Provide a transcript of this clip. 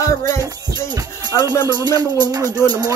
RSC. I remember when we were doing the morning.